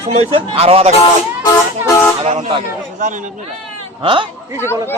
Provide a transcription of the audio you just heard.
সময় হয়েছে? আরো আধা ঘন্টা আগে। আধা ঘন্টা আগে। হ্যাঁ।